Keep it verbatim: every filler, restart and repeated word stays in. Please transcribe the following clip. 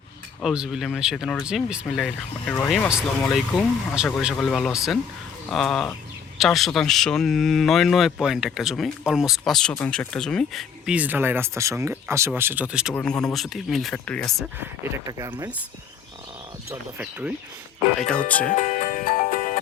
আউযুবিল্লাহি মিনাশ শাইতানির রাজিম, বিসমিল্লাহির রহমানির রহিম। আসসালামু আলাইকুম, আশা করি সকলে ভালো আছেন। চার শতাংশ নয় নয় পয়েন্ট একটা জমি, অলমোস্ট পাঁচ শতাংশ একটা জমি, পিচ ঢালাই রাস্তার সঙ্গে, আশেপাশে যথেষ্ট পরিমাণ ঘনবসতি, মিল ফ্যাক্টরি আছে। এটা একটা গার্মেন্টস, জর্দা ফ্যাক্টরি। এটা হচ্ছে।